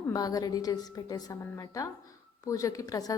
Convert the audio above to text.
బాగా రెడీ చేసి పెట్టేసామన్నమాట. పూజకి ప్రసాదం.